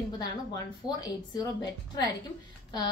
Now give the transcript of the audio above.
1480 better ആയിരിക്കും.